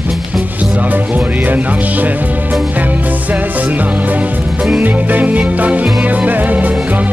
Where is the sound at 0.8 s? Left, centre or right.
Right.